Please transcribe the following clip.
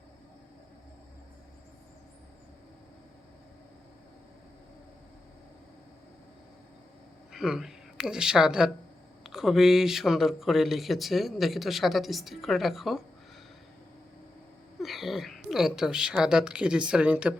এই যে সাদাত খুবই সুন্দর করে লিখেছে। দেখি তো সাদাত স্থির করে রাখো। হ্যাঁ, এই তো সাদাত কেজি শ্রেণীতে।